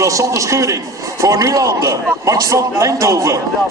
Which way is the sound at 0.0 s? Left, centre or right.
Right.